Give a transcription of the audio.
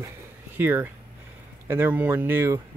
Here, and they're more new.